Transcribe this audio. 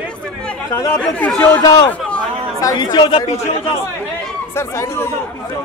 दादा आप लोग पीछे हो जाओ, पीछे हो जाओ, पीछे हो जाओ। सर साइड हो जाओ।